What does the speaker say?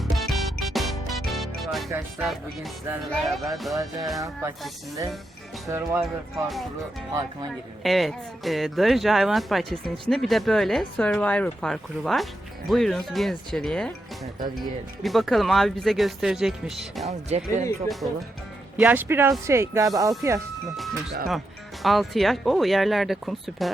Merhaba arkadaşlar, bugün sizlerle beraber Darıca Hayvanat Bahçesi'nde Survivor parkuru parkına giriyoruz. Evet, Darıca Hayvanat Bahçesi'nin içinde bir de böyle Survivor parkuru var. Buyurunuz, girin içeriye. Evet, hadi girelim. Bir bakalım abi bize gösterecekmiş. Yalnız ceplerim çok dolu. Yaş biraz şey galiba 6 yaş mı? Tamam. 6 yaş. Oo, yerlerde kum, süper.